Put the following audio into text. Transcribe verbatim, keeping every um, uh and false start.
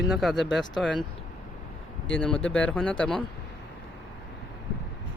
বিভিন্ন কাজে ব্যস্ত হয়, দিনের মধ্যে বের হয় না তেমন।